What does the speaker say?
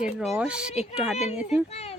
রস একটু হাতে নিয়েছি।